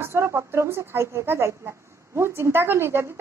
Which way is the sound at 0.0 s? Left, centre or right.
Right.